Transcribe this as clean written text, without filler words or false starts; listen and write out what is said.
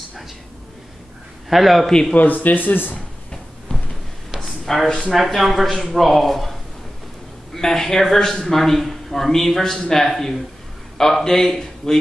Hello, peoples. This is our SmackDown versus Raw, Hair versus Money, or me versus Matthew update. We